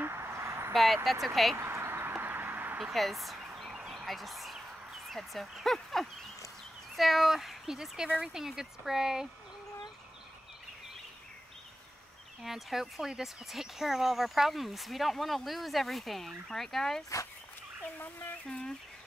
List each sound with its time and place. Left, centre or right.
0.0 s a sound: right
1.2 s speech: centre
1.6 s a sound: right
2.9 s speech: centre
3.9 s a sound: centre
5.0 s speech: centre
12.4 s speech: centre
17.9 s speech: left
18.5 s speech: centre